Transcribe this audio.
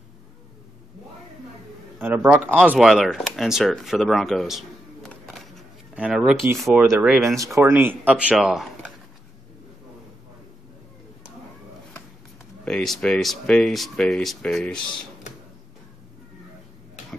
And a Brock Osweiler insert for the Broncos. And a rookie for the Ravens, Courtney Upshaw. Base, base, base, base, base.